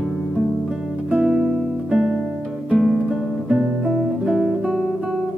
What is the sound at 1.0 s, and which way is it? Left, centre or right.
Music, centre.